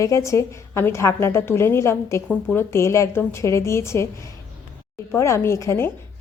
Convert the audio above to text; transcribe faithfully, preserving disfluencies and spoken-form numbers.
গেছে, আমি ঢাকনাটা তুলে নিলাম। দেখুন, পুরো তেল একদম ছেড়ে দিয়েছে। এরপর আমি এখানে